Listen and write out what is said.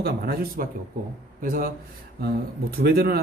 많아질 수밖에 없고, 그래서 뭐 2배.